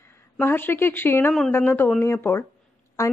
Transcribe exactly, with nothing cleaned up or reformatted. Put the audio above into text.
മഹർഷിക്ക് ക്ഷീണമുണ്ടെന്ന് തോന്നിയപ്പോൾ.